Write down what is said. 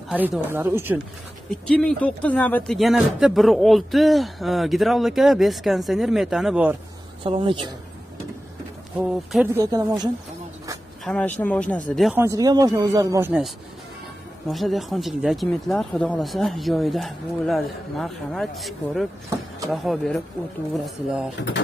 Xaridorlari uchun. 2009 navbatdagi yana bitta 1.6 gidravlika, без konditsioner, metani bor. Assalomu alaykum. Xo'p, qayerdagi akalar mashina? Qamashni mashinasi. Dehqonchilik ham mashina, o'zlari mashinasi. Mashina dehqonchilik, dokumentlar xudo xolasa joyida bo'ladi. Marhamat, ko'rib baho berib o'taverasizlar.